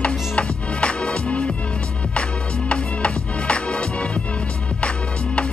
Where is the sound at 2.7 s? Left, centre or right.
Left.